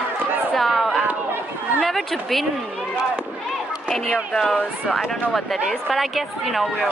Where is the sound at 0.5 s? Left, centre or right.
Centre.